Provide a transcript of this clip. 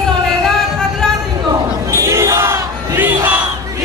Soledad Atlántico. ¡Viva! ¡Viva!